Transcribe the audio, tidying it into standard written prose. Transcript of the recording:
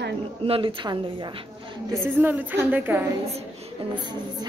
Noluthando, yeah. This is Noluthando, guys, and this is